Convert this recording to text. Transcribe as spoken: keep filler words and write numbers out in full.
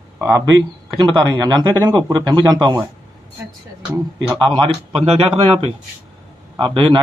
आप भी कजन बता रही हैं, हम जानते हैं कजन को, पूरे फैमिली जानता हूँ मैं। अच्छा जी। आप हमारी पंद्रह क्या कर रहे हैं यहाँ पे? आप।